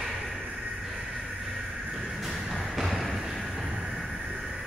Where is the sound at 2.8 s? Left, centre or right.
Centre.